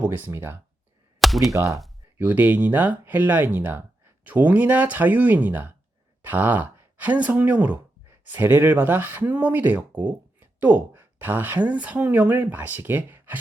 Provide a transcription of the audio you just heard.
보겠습니다. 우리가 유대인이나 헬라인이나 종이나 자유인이나 다 한 성령으로 세례를 받아 한 몸이 되었고 또 다 한 성령을 마시게.